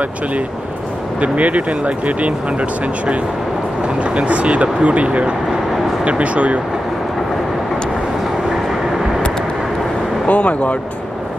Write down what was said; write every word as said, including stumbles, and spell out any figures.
Actually, they made it in like eighteen hundred century, and you can see the beauty here. Let me show you. Oh my god.